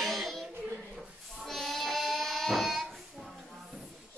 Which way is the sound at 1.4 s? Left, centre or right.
Centre.